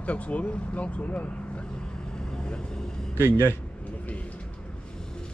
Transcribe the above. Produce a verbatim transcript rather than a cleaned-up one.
Chậm xuống, long xuống rồi. Kinh đây.